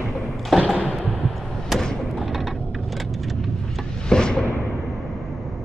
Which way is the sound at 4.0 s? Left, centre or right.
Centre.